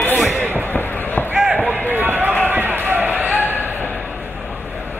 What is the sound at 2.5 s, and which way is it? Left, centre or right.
Basketball bounce, right.